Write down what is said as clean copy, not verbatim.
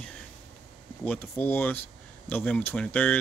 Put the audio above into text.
What the fours, November 23rd.